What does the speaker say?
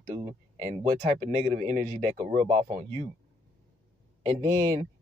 through and what type of negative energy that could rub off on you. And then